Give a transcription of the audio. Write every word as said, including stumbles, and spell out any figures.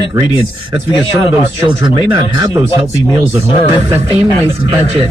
Ingredients. That's because some of those children may not have those healthy meals at home. If the family's budget.